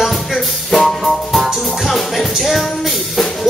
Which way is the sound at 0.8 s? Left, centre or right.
Centre.